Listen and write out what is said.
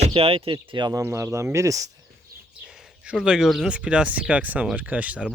Şikayet ettiği alanlardan birisi de şurada gördüğünüz plastik aksam arkadaşlar.